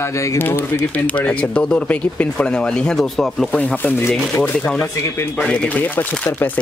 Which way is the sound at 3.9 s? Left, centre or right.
Left.